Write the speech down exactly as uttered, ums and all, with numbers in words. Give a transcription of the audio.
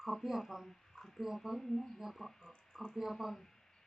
Kapı yapalım. Kapı yapalım mı? Yap kapı yapalım.